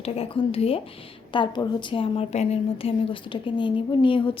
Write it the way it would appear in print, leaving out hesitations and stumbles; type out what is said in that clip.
এখন ধুয়ে তারপর হচ্ছে আমার প্যানের মধ্যে আমি গোস্তটাকে নিয়ে নিব। নিয়ে হচ্ছে।